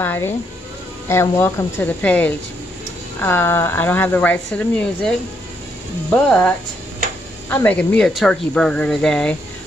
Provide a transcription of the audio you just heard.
Everybody, and welcome to the page. I don't have the rights to the music, but I'm making me a turkey burger today.